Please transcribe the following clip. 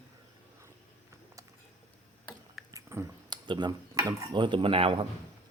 เติมน้ำโอ้ยเติมมะนาวครับ